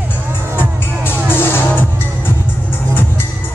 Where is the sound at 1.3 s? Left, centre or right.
Left.